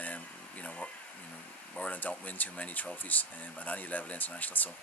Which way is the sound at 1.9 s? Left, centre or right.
Left.